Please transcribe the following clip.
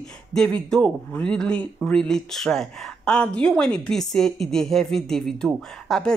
Davido really, really try. And you, when e be say e dey heavy Davido, abeg.